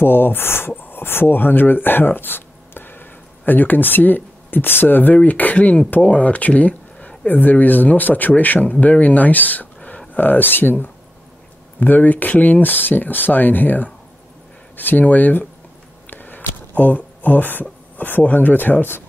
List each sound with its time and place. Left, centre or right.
0.0 s speech: left
7.2 s speech: left
16.1 s a sound: left